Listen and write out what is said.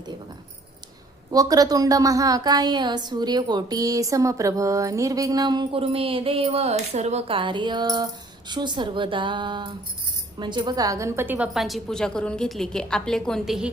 ते बघा, वक्रतुंड महाकाय सूर्यकोटी समप्रभ निर्विघ्नं कुरु मे देव सर्व कार्य सुसर्वदा. म्हणजे बघा, गणपती बाप्पांची पूजा करून घेतली की आपले कोणतेही